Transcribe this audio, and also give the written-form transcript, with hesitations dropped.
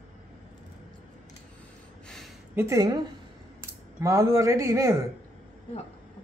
ඉතින් මාළුව රෙඩි නේද? ඔව්.